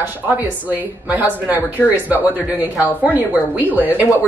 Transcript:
Obviously, my husband and I were curious about what they're doing in California where we live, and what we're